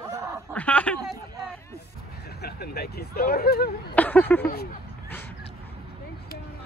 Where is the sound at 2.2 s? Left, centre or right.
Left.